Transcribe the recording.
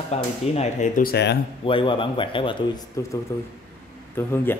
Ba vị trí này thì tôi sẽ quay qua bản vẽ và tôi hướng dẫn.